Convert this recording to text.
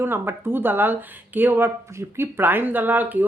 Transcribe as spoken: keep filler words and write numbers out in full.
Number two দালাল, কেউ আবার কি প্রাইম দালাল, কেউ।